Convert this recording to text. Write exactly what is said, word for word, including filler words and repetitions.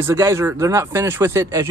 The guys are, they're not finished with it. As